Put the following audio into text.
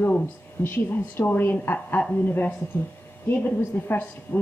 Rhodes, and she's a historian at the university. David was the first.